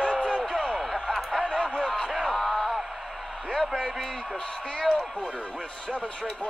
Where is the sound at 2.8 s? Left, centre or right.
Centre.